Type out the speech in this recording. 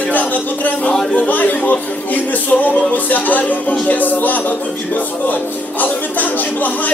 На котре ми уповаємо і не соромимося. Алілуя, слава тобі, Господь. Але ми також благаємо.